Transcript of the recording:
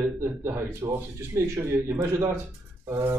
the height. So obviously just make sure you measure that.